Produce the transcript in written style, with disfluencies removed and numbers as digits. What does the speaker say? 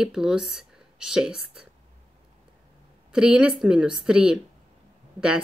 Plus 6. 13 minus 3, 10.